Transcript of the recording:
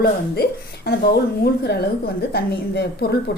வந்து அந்த பவுல் மூழ்கிற அளவுக்கு வந்து தண்ணி இந்த பொருள் போட்டு.